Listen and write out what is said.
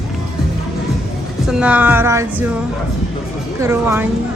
Це на радіо керування.